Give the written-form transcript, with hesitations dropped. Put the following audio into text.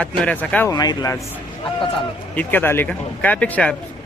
हातनोऱ्याचा काय हो मागितला आज? आत्ता चालू. इतक्यात आले का? काय अपेक्षा आहे?